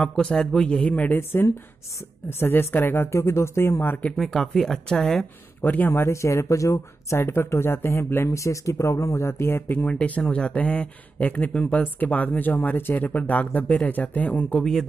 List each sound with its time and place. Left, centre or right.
0.0 s speech: centre
2.2 s speech: left
4.2 s speech: centre
5.6 s speech: left
7.2 s speech: left
9.9 s speech: centre
14.6 s speech: centre